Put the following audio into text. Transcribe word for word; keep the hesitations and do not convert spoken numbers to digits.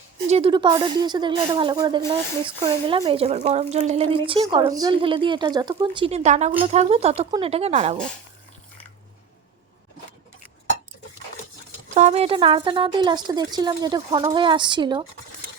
যে দুটো পাউডার দিয়েছে দেখলে, এটা ভালো করে দেখলে মিক্স করে নিলাম। এই যে এবার গরম জল ঢেলে দিচ্ছি। গরম জল ঢেলে দিয়ে এটা যতক্ষণ চিনির দানাগুলো থাকবে ততক্ষণ এটাকে নাড়াবো। তো আমি এটা নাড়তে নাড়তেই লাস্টে দেখছিলাম যে এটা ঘন হয়ে আসছিলো।